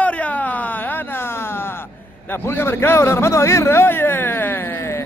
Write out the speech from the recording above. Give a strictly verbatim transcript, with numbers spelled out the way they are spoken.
Gana la Pulga Mercado, Armando Aguirre, oye.